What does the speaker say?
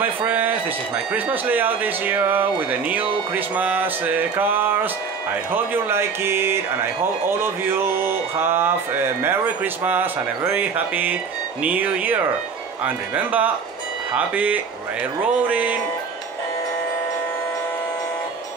My friends, this is my Christmas layout this year with the new Christmas cars. I hope you like it, and I hope all of you have a Merry Christmas and a very happy New Year. And remember, happy railroading!